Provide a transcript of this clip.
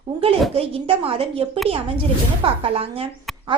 உங்களுக்கு இந்த மாதம் எப்படி அமைஞ்சிருக்குன்னு பார்க்கலாங்க.